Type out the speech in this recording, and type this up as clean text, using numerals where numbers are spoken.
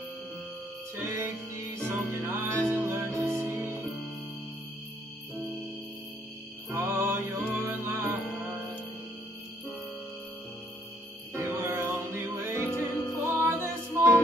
Take these sunken eyes and learn to see all your life. You were only waiting for this moment.